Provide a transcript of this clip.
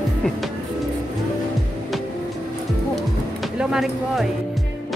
Hello, Maricoy.